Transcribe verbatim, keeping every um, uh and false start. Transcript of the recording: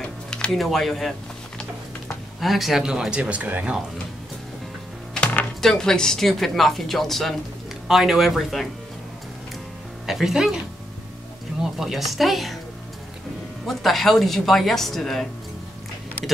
You know why you're here. I actually have no idea what's going on. Don't play stupid, Matthew Johnson. I know everything. Everything? You what about yesterday? What the hell did you buy yesterday? It